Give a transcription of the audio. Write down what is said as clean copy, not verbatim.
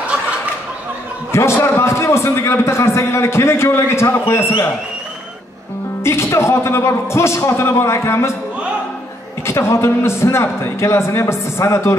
Yoshlar baxtli bo'lsin degan bitta qarsaklarni kelin kuyovlarga chalib qo'yasizlar. Ikkita xotini bor, qo'sh xotini bor akamiz ikkita xotinini sinabdi. Ikkalasini ham bir sanatoriy.